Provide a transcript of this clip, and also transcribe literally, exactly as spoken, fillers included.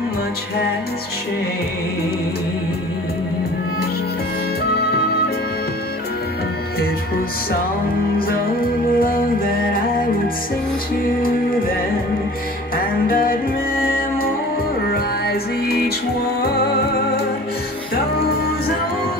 Much has changed. It was songs of love that I would sing to them, and I'd memorize each word. Those old